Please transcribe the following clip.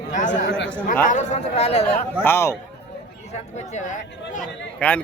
ఆవ్. కానీ.